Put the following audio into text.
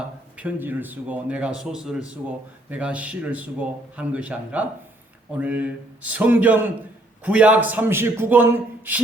편지를 쓰고 내가 소설을 쓰고 내가 시를 쓰고 한 것이 아니라 오늘 성경 구약 39권,